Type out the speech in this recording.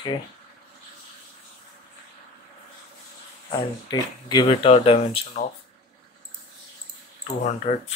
Okay, and give it a dimension of 200.